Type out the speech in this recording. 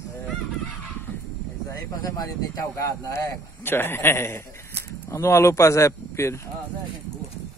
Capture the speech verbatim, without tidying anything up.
É. Isso aí pra Zé Maria deitar o gado na égua. É. Manda um alô pra Zé Pedro. Ah, Zé, gente boa.